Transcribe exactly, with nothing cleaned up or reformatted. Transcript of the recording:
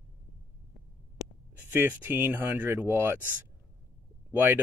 fifteen hundred watts. Y